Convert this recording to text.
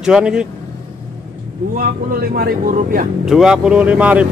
Jual ini Rp25.000. 25.000.